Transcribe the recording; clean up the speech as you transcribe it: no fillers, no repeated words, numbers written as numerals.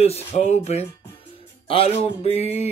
Just hoping I don't be.